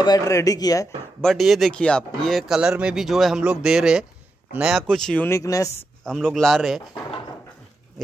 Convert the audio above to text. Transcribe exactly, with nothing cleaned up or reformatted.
Bat ready किया है, but ये देखिए आप, ये कलर में भी जो है हम लोग दे रहे हैं, नया कुछ यूनिकनेस हम लोग ला रहे हैं।